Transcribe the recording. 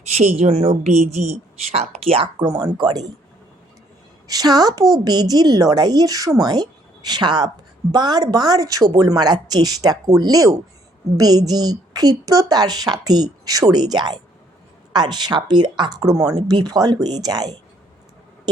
সেই জন্য বেজি সাপকে আক্রমণ করে। সাপ ও বেজির লড়াইয়ের সময় সাপ বারবার ছোবল মারার চেষ্টা করলেও বেজি ক্ষিপ্রতার সাথে সরে যায় আর সাপের আক্রমণ বিফল হয়ে যায়।